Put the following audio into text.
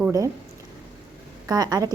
കൂടെ അര.